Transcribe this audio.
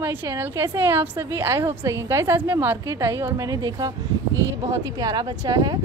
My channel. कैसे हैं आप सभी? I hope सही हैं। गाइस आज मैं मार्केट आई और मैंने देखा कि ये बहुत ही प्यारा बच्चा है।